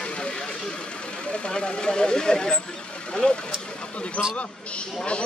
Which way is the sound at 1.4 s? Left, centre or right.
Left.